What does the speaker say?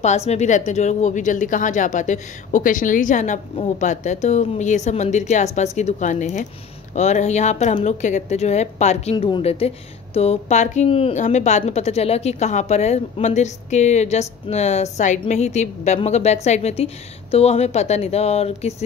पास में भी रहते हैं जो लोग, वो भी जल्दी कहाँ जा पाते हैं, ओकेशनली जाना हो पाता है। तो ये सब मंदिर के आसपास की दुकानें हैं। और यहाँ पर हम लोग क्या कहते हैं जो है पार्किंग ढूंढ रहे थे, तो पार्किंग हमें बाद में पता चला कि कहाँ पर है, मंदिर के जस्ट साइड में ही थी, मगर बैक साइड में थी, तो वो हमें पता नहीं था। और किसी